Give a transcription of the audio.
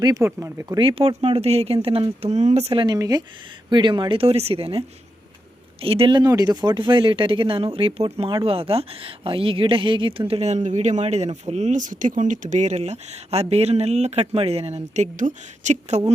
Report ಮಾಡಬೇಕು. Report ಮಾಡೋದು ಹೇಗೆ ಅಂತ ನಾನು ತುಂಬ ಸಲ ನಿಮಗೆ ವಿಡಿಯೋ ಮಾಡಿ ತೋರಿಸಿದ್ದೇನೆ. ಇದೆಲ್ಲ ನೋಡಿ, ಇದು 45 ಲೀಟರಿಗೆ ನಾನು ರಿಪೋರ್ಟ್ ಮಾಡುವಾಗ ಈ ಗಿಡ ಹೇಗಿತ್ತು ಅಂತೇಳಿ ನಾನು ವಿಡಿಯೋ ಮಾಡಿದ್ದೇನೆ. ಫುಲ್ ಸುತ್ತಿಕೊಂಡಿತ್ತು ಬೇರೆಲ್ಲ. ಆ ಬೇರನ್ನೆಲ್ಲ ಕಟ್ ಮಾಡಿದ್ದೇನೆ ನಾನು, ತೆಗೆದು ಚಿಕ್ಕ.